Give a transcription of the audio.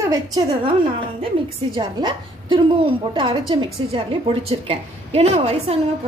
வச்சதை தான் நான் வந்து மிக்சி ஜாரில் திரும்பவும் போட்டு அரைச்ச மிக்சி ஜார்லேயே பொடிச்சிருக்கேன். ஏன்னா வயசானவங்க.